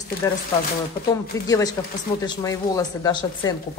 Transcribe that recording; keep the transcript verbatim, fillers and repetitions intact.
Тогда рассказываю. Потом при девочках посмотришь мои волосы, дашь оценку.